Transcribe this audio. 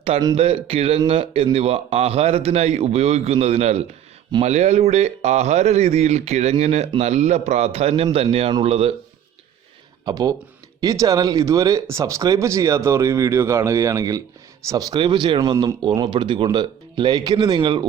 തണ്ട്, കിഴങ്ങ് എന്നിവ ആഹാരത്തിനായി ഉപയോഗിക്കുന്നതിനാൽ മലയാളിയുടെ ആഹാര രീതിയിൽ കിഴങ്ങിന് നല്ല പ്രാധാന്യം തന്നെയാണുള്ളത്. അപ്പോൾ ഈ ചാനൽ ഇതുവരെ സബ്സ്ക്രൈബ് ചെയ്യാത്തവർ ഈ വീഡിയോ കാണുകയാണെങ്കിൽ സബ്സ്ക്രൈബ് ചെയ്യണമെന്നും ഓർമ്മപ്പെടുത്തിക്കൊണ്ട് ലൈക്കിന് നിങ്ങൾ.